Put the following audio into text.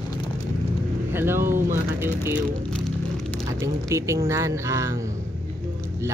Hello mga katiw-tiw. Ating titingnan ang